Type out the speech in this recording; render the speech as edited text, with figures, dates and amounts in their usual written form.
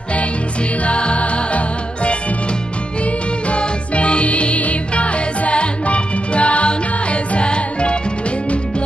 Things he loves. He loves Levi's and brown eyes and wind.